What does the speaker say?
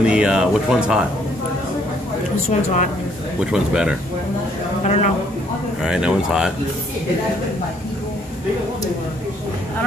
The which one's hot? This one's hot. Which one's better? I don't know. All right, that one's hot. I